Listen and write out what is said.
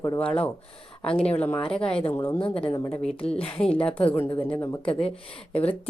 കൊടുവാളോ അങ്ങനെയുള്ള മാരകായുധങ്ങളൊന്നും തന്നെ നമ്മുടെ വീട്ടിൽ ഇല്ലാത്തത് കൊണ്ട് തന്നെ നമുക്കത് വൃത്തി.